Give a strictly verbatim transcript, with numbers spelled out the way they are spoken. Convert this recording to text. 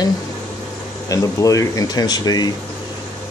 And the blue intensity.